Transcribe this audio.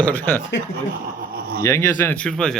Yenge seni çırpacak.